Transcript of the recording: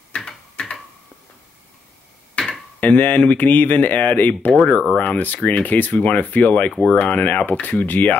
And then we can even add a border around the screen in case we want to feel like we're on an Apple IIgs.